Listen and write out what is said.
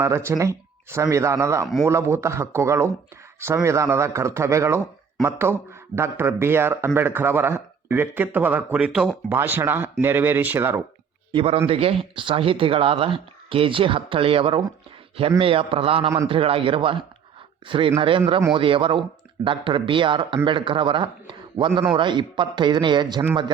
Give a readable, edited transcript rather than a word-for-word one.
ರಚನೆ, ಸಂವಿಧಾನದ ಮೂಲಭೂತ ಹಕ್ಕುಗಳು, ಸಂವಿಧಾನದ ಕರ್ತವ್ಯಗಳು ಮತ್ತು doctor BR. Ambedkar ಅವರ ವ್ಯಕ್ತಿತ್ವದ ಕುರಿತು ಭಾಷಣ ನೆರವೇರಿಸಿದರು. ಇವರೊಂದಿಗೆ ಸಾಹಿತಿಗಳಾದ ಕೆ.ಜಿ. ಹತ್ತಳ್ಳಿಯವರು, ಹೆಮ್ಮೆಯ ಪ್ರಧಾನಮಂತ್ರಿಗಳಾಗಿರುವ ಶ್ರೀ ನರೇಂದ್ರ ಮೋದಿಯವರು doctor BR. Ambedkar ಅವರ 125ನೆಯ ಜನ್ಮದಿನ.